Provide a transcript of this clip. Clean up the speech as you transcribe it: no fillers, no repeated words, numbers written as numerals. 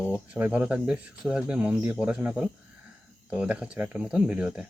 সবাই ভালো থাকবে, সুস্থ থাকবে, মন দিয়ে পড়াশোনা করো। তো দেখা হচ্ছে একটা নতুন ভিডিওতে।